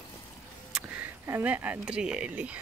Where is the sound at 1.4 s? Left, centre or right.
Centre.